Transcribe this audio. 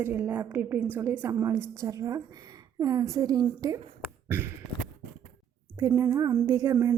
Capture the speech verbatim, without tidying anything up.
சரியில்லை அப்படி இப்படின்னு சொல்லி சமாளிச்சிட்றா. சரின்ட்டு இப்போ என்னென்னா அம்பிகா மேடம்.